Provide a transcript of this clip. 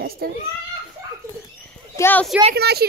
Girls, do you reckon I should